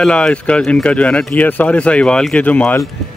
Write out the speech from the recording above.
पहला इसका इनका जो है ना ठीक है, सारे साहिवाल के जो माल।